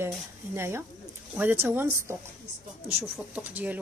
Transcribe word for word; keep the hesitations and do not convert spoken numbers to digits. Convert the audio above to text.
هنايا، وهذا تا هو نص طوق. نشوفوا الطوق ديالو.